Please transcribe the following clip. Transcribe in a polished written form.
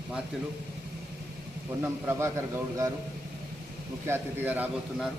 మాత్యులు పొన్నం ప్రభాకర్ గౌడ్ గారు ముఖ్య అతిథిగా రాబోతున్నారు.